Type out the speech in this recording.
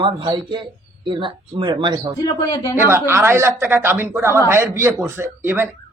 আমার ভাইকে মারে ফেলছে। এবার 2.5 লাখ টাকা কাবিন করে আমার ভাইয়ের বিয়ে করছে। এবার।